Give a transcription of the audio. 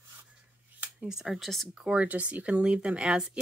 These are just gorgeous. You can leave them as